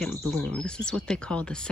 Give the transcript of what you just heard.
Bloom. This is what they call the